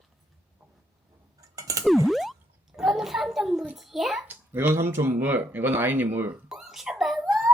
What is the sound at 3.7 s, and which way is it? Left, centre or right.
Speech, centre.